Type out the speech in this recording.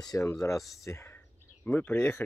Всем здравствуйте. Мы приехали.